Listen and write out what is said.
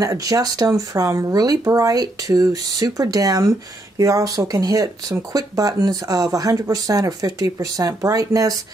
Adjust them from really bright to super dim. You also can hit some quick buttons of 100% or 50% brightness.